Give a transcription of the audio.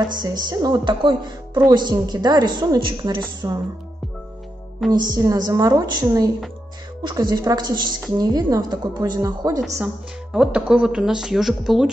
Процессе. Ну, вот такой простенький, да, рисуночек нарисуем. Не сильно замороченный. Ушко здесь практически не видно, в такой позе находится. А вот такой вот у нас ежик получился.